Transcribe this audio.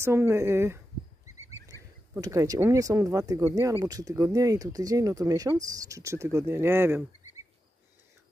Są... Poczekajcie, u mnie są 2 tygodnie albo 3 tygodnie i tu tydzień, no to miesiąc czy 3 tygodnie, nie wiem.